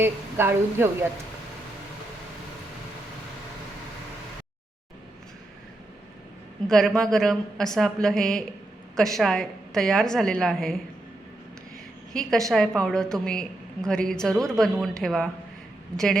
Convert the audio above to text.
गाळून घेऊयात. गरमागरम असं आपलं हे कषाय तयार झालेलं आहे. ही कषाय पावडर तुम्ही घरी जरूर बनवून ठेवा, जेणे.